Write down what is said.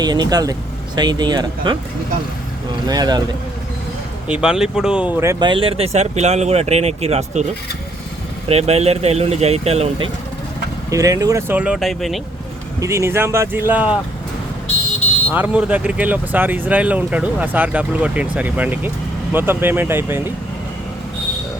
ये निकाल दे, सही नहीं आ रहा। हाँ? नया डाल दे. ఈ బండ్లు ఇప్పుడు రేపు బయలుదేరుతాయి సార్. పిల్లలు కూడా ట్రైన్ ఎక్కి రాస్తుర్రు. రేపు బయలుదేరితే ఎల్లుండి జగిత్యాలలో ఉంటాయి. ఇవి రెండు కూడా సోల్డ్ అవుట్ అయిపోయినాయి. ఇది నిజామాబాద్ జిల్లా ఆర్మూర్ దగ్గరికి వెళ్ళి ఒకసారి ఇజ్రాయెల్లో ఉంటాడు. ఆ సార్ డబ్బులు కొట్టిండు సార్ ఈ బండికి. మొత్తం పేమెంట్ అయిపోయింది.